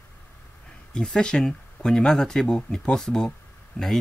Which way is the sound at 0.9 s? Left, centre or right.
Centre.